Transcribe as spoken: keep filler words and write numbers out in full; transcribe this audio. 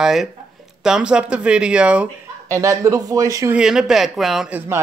Thumbs up the video. And that little voice you hear in the background is my